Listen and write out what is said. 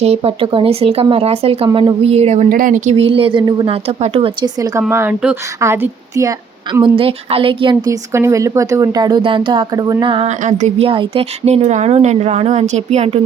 చేయి పట్టుకొని సిలకమ్మ రా సిలకమ్మ, నువ్వు ఈడ ఉండడానికి వీల్లేదు, నువ్వు నాతో పాటు వచ్చే సిలకమ్మ అంటూ ఆదిత్య ముందే అలేఖ్యను తీసుకొని వెళ్ళిపోతూ ఉంటాడు. దాంతో అక్కడ ఉన్న దివ్య అయితే నేను రాను నేను రాను అని చెప్పి అంటుంది.